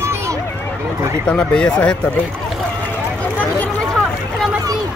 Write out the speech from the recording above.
Aquí están las bellezas estas, ¿ves?